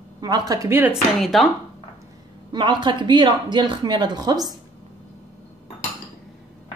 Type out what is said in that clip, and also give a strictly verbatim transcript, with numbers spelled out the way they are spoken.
معلقه كبيرة سنيده، معلقه كبيرة ديال الخميره د الخبز.